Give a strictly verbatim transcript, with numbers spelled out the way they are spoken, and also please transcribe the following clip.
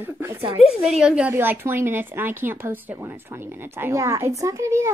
Sorry. This video is gonna be like twenty minutes, and I can't post it when it's twenty minutes. I Yeah, it's not gonna be that.